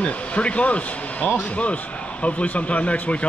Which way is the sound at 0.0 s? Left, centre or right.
Left.